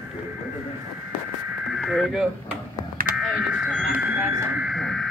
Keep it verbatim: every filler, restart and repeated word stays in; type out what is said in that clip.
There you go. Oh, you just turn off the.